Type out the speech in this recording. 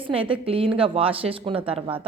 అయితే క్లీన్గా వాష్ చేసుకున్న తర్వాత.